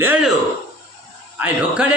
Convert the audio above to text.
లేడు. ఆయన ఒక్కడే.